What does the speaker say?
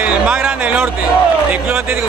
El más grande del norte, del Club Atlético.